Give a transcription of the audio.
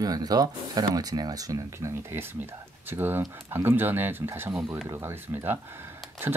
면서 촬영을 진행할 수 있는 기능이 되겠습니다. 지금 방금 전에 좀 다시 한번 보여드리도록 하겠습니다.